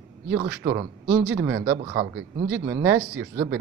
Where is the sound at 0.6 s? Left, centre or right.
Centre.